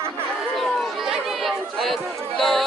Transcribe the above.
Do